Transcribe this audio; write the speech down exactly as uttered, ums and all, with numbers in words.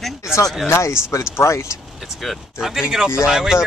It's not Yeah. nice, but it's bright. It's good. I'm gonna get off the highway here.